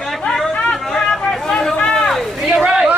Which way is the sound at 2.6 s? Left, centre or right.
Centre.